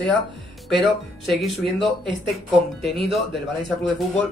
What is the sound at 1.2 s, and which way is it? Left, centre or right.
Speech, centre.